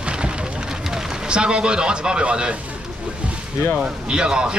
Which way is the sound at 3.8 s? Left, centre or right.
Right.